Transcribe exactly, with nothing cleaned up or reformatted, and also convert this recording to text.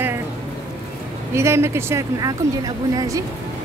اللي دائما كنشارك معاكم ديال أبو ناجي.